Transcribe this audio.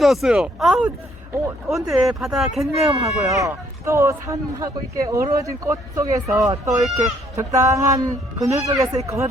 왔어요. 아우, 온데 바다 갯내음하고요. 또 산하고 이렇게 어우러진 꽃 속에서 또 이렇게 적당한 그늘 속에서.